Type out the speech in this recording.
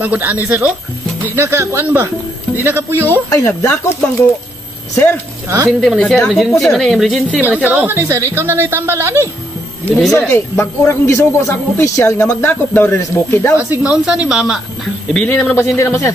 Mangod ani sir oh. Di na ka kuan ba? Di na ka puyo oh. Ay, nagdakop bang ko, sir? Ha? Emergency man ni sir, emergency Nagdakop ko, sir. man ni, emergency man ni sir oh. Man ni sir, ikaw na lang tambal ani. Sir, kay bag-ura kong gisugo sa akong opisyal nga magdakop daw rin sa bukid daw. Asig maunsa ni mama. Ibili naman ang pasyente naman sir.